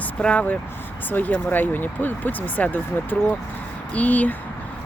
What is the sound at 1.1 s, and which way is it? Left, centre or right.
Speech, left.